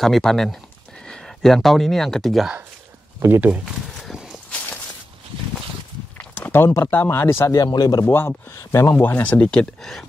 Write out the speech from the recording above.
kami panen. Yang tahun ini yang ketiga. Begitu. Tahun pertama di saat dia mulai berbuah, memang buahnya sedikit.